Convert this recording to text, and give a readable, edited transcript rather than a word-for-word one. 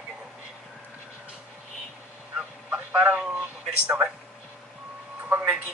Ganyan, baby. Bakit parang ang bilis naman? Kapag nagkita